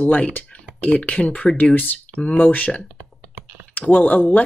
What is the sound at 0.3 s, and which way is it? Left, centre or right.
Speech, left.